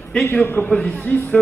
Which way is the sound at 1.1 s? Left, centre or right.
Left.